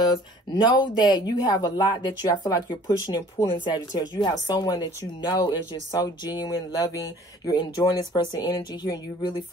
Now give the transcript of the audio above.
Know that you have a lot that I feel like you're pushing and pulling, Sagittarius. You have someone that you know is just so genuine, loving. You're enjoying this person's energy here, and you really feel